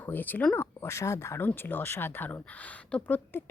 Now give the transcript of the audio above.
হয়েছিল না, অসাধারণ ছিল, অসাধারণ। তো প্রত্যেকটা।